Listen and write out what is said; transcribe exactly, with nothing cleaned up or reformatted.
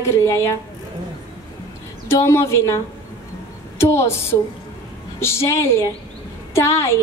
Zagrljaja. Domovina, to su želje, tajne.